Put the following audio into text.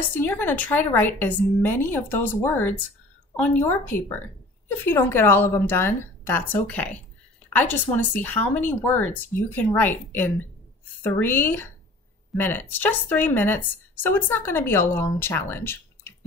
And you're going to try to write as many of those words on your paper. If you don't get all of them done, that's okay. I just want to see how many words you can write in 3 minutes, just 3 minutes, so it's not going to be a long challenge.